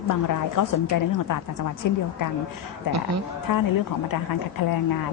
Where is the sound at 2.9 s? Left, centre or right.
Right.